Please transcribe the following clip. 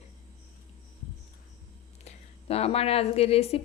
তো আমার আজকের রেসিপি।